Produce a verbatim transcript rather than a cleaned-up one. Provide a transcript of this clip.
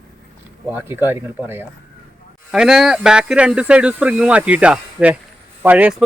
ബാക്കി കാര്യങ്ങൾ പറയാം. അങ്ങനെ ബാക്ക് രണ്ട് സൈഡും സ്പ്രിങ് മാറ്റിയിട്ടാ. അതെ, പഴയ.